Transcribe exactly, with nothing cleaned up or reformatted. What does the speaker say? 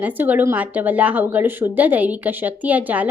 ಕನಸುಗಳು ಮಾತ್ರವಲ್ಲ, ಅವುಗಳು ಶುದ್ಧ ದೈವಿಕ ಶಕ್ತಿಯ ಜಾಲ.